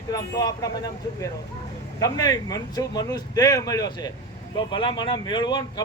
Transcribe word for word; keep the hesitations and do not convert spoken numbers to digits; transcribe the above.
તો આપણા મને આમ શું ફેરો? તમને મનસુ મનુષ્ય દેહ મળ્યો છે તો ભલા માણા મેળવો ને.